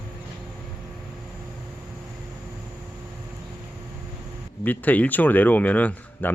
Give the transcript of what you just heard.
밑에 1층으로 내려오면은.